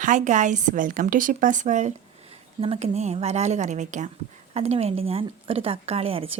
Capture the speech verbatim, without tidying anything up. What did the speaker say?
Hi guys, welcome to Shippa's World. നമുക്കിന്ന് വരാൽ കറി വയ്ക്കാം. അതിനു വേണ്ടി ഞാൻ ഒരു തക്കാളി അരച്ച്.